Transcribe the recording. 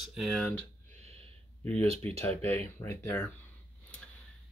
And your USB Type A right there.